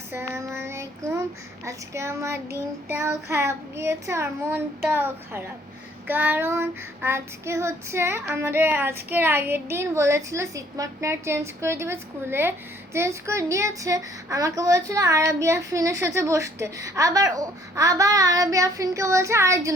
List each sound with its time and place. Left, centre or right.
0.1 s child singing: centre